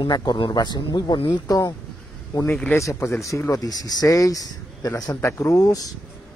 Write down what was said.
Una conurbación muy bonito, una iglesia pues del siglo XVI, de la Santa Cruz.